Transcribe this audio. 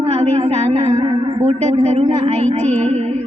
व्हावे सान बोट धरून आईचे.